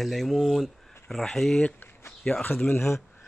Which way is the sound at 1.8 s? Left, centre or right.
Left.